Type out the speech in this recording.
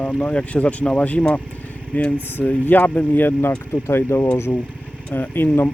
jak się zaczynała zima, więc ja bym jednak tutaj dołożył inną.